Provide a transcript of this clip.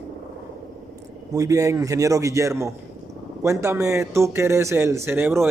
Muy bien, ingeniero Guillermo. Cuéntame tú que eres el cerebro.